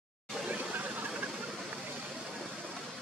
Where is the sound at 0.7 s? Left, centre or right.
Right.